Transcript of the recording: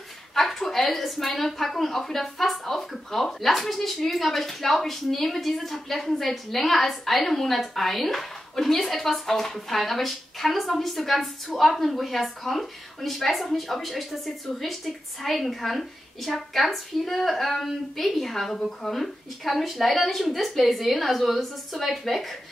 Aktuell ist meine Packung auch wieder fast aufgebraucht. Lass mich nicht lügen, aber ich glaube, ich nehme diese Tabletten seit länger als einem Monat ein. Und mir ist etwas aufgefallen, aber ich kann das noch nicht so ganz zuordnen, woher es kommt. Und ich weiß auch nicht, ob ich euch das jetzt so richtig zeigen kann. Ich habe ganz viele Babyhaare bekommen. Ich kann mich leider nicht im Display sehen, also das ist zu weit weg.